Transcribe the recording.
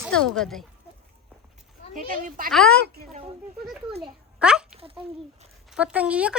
मस्त उगत आहे. काय पतंगी? पतंगी एक.